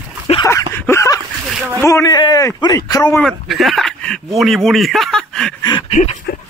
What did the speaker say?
बनि हनै खारबावबायमोन। बनि बनि।